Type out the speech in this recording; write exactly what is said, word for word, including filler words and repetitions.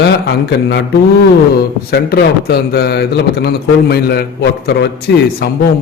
அங்கே நடு centre of the அந்த இதில் பார்த்தீங்கன்னா அந்த கோல் மைனில் ஒருத்தரை வச்சு சம்பவம்.